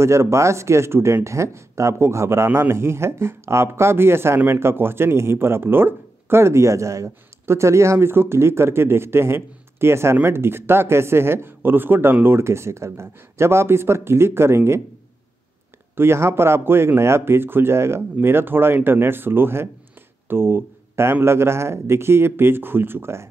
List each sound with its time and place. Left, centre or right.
0.0 s speech: right
16.0 s speech: right